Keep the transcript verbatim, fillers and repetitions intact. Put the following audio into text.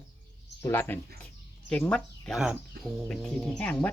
ตุรัสนั่นเก่งหมัดแถว ครับ นั้น โอ้ เป็นที่ที่แห้งหมัด